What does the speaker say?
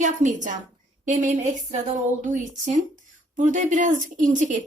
Yapmayacağım. Yemeğim ekstradan olduğu için burada birazcık incik.